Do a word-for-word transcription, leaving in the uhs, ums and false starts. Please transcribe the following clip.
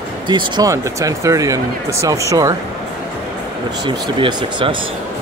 D's Chuan, the ten thirty in the South Shore, which seems to be a success.